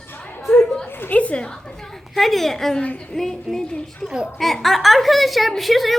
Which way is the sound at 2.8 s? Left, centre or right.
Left.